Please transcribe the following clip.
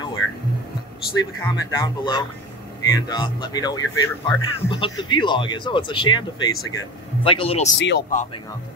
Nowhere. Just leave a comment down below and let me know what your favorite part about the vlog is. Oh, it's a Shanda face again. It's like a little seal popping up.